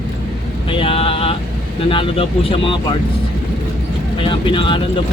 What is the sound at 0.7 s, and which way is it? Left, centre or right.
Vehicle, left.